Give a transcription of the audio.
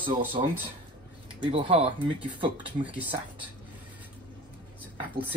Och sånt. Vi vill ha mycket fukt, mycket saft.